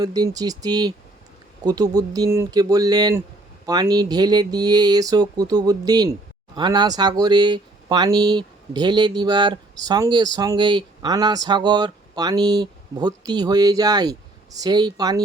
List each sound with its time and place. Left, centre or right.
0.0 s speech: centre